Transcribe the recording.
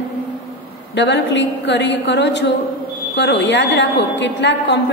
Double click કરો. યાદ રાખો, કેટલાક કોમ્પ્યુટર.